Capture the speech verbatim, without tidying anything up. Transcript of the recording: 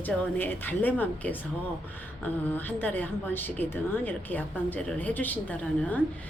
예전에 달래맘께서 어, 한 달에 한 번씩이든 이렇게 약방제를 해주신다라는.